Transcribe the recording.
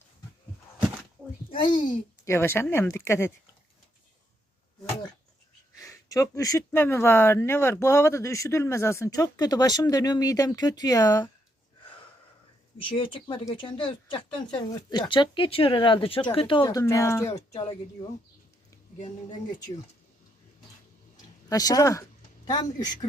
Ay. Yavaş annem, dikkat et. Dur. Çok üşütme mi var? Ne var? Bu havada da üşütülmez aslında. Çok kötü, başım dönüyor, midem kötü ya. Bir şeye çıkmadı geçen de ısıcaktan sen ısıcak. Sıcak geçiyor herhalde. Çok kötü oldum ya. Çarşıya ısıcala gidiyorum. Kendinden geçiyor. Aşırı. Tam 3 kilo.